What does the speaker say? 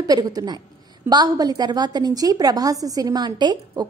పెరుగుతున్నాయి. బాహుబలి తర్వాత నుంచి ప్రభాస్ సినిమా అంటే ఓ